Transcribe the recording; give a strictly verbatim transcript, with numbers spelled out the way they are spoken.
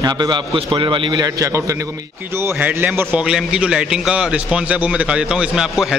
यहाँ पे भी आपको स्पॉइलर वाली भी लाइट चेकआउट करने को मिली। जो हेडलैम्प और फॉग लैम्प की जो लाइटिंग का रिस्पॉन्स है वो मैं दिखा देता हूँ। इसमें आपको।